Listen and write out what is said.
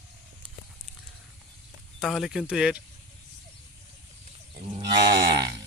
তাহলে কিন্তু এর।